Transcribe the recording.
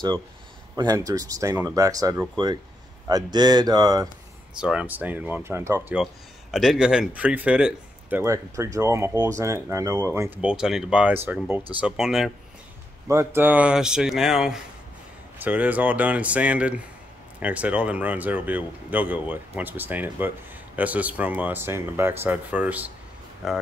So went ahead and threw some stain on the backside real quick. I did, sorry, I'm staining while I'm trying to talk to y'all. I did go ahead and pre-fit it. That way I can pre-drill all my holes in it and I know what length of bolts I need to buy so I can bolt this up on there. But I'll show you now. So it is all done and sanded. Like I said, all them runs there they'll go away once we stain it. But that's just from sanding the backside first.